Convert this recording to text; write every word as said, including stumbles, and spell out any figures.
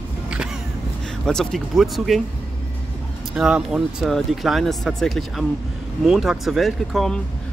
Weil es auf die Geburt zuging. Ähm, und äh, die Kleine ist tatsächlich am Montag zur Welt gekommen.